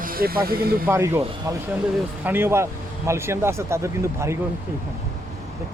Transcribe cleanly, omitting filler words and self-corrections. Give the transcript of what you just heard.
এই পাশে কিন্তু বাড়িঘর, মালয়েশিয়ানদের যে স্থানীয় বা মালয়েশিয়ানরা আছে তাদের কিন্তু বাড়িঘর হচ্ছে এখানে।